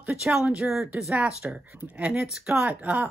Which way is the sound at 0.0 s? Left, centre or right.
Centre.